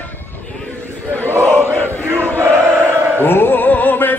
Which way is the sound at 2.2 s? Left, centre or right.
Right.